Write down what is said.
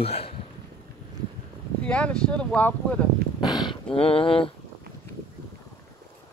Tiana should have walked with her. Mm-hmm.